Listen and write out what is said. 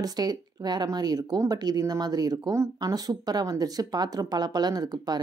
Style வேறு மாதிரி இருக்கும், பட் இது இந்த மாதிரி இருக்கும். ஆனால் சூப்பராக வந்துருச்சு. பாத்திரம் பளபளன்னு இருக்குது பாருங்க.